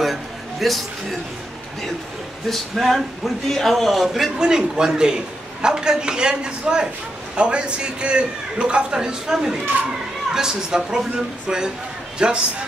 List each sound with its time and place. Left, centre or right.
0.0 s a sound: centre
2.5 s speech: centre
4.4 s a man's voice: centre